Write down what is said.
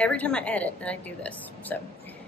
Every time I edit that I do this. So.